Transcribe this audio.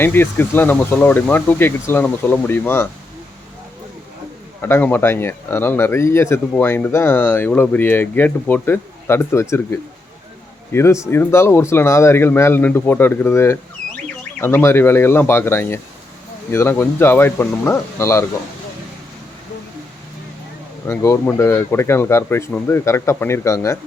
90s கிட்ஸ்லாம் நம்ம சொல்ல முடியுமா? 2K கிட்ஸ்லாம் நம்ம சொல்ல முடியுமா? அடங்க மாட்டாங்க. அதனால் நிறைய செத்து போவாங்கன்னு தான் இவ்வளோ பெரிய கேட்டு போட்டு தடுத்து வச்சுருக்கு. இருந்தாலும் ஒரு சில நாதாரிகள் மேலே நின்று ஃபோட்டோ எடுக்கிறது அந்த மாதிரி வேலைகள்லாம் பார்க்குறாங்க. இதெல்லாம் கொஞ்சம் அவாய்ட் பண்ணோம்னா நல்லாயிருக்கும். கவர்மெண்ட்டு கொடைக்கானல் கார்ப்பரேஷன் வந்து கரெக்டாக பண்ணியிருக்காங்க.